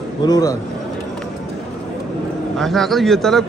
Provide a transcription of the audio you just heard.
Bo'laveradi. Mana shunaqa qilib yetalab.